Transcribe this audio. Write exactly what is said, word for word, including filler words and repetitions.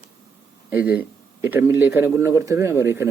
এই যে এটা মিললে এখানে গুণ করতে হবে, আবার এখানে।